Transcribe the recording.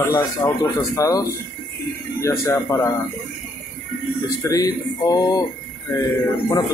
A otros estados, ya sea para street o bueno, que